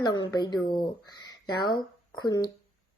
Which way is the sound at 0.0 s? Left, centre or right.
Centre.